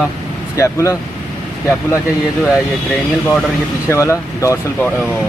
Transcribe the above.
Scapula, scapula के ये जो है ये क्रेनियल बॉर्डर, ये पीछे वाला डॉर्सल।